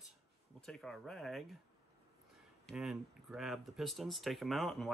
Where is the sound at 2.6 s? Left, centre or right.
Centre.